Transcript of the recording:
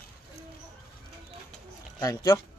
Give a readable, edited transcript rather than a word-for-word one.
Thank you.